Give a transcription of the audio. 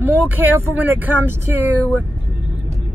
More careful when it comes to